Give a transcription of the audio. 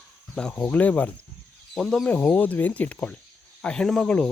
ನಾವು ಹೋಗಲೇಬಾರ್ದು. ಒಂದೊಮ್ಮೆ ಹೋದ್ವಿ ಅಂತ ಇಟ್ಕೊಳ್ಳಿ, ಆ ಹೆಣ್ಮಗಳು.